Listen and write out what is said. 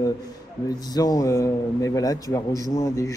Me disant mais voilà, tu as rejoint des